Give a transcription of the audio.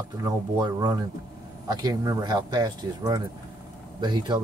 An old boy running. I can't remember how fast he was running, but he told